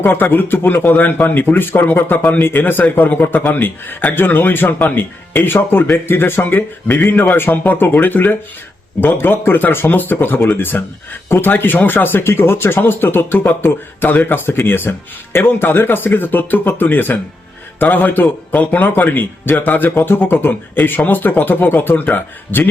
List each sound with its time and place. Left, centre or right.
0.0 s a man's voice: left